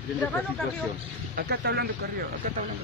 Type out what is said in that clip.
Grabalo, Carrió. Acá está hablando Carrió, acá está hablando.